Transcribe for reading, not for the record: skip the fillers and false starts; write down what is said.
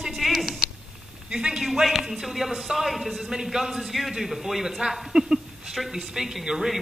It is. You think you wait until the other side has as many guns as you do before you attack. Strictly speaking, you're really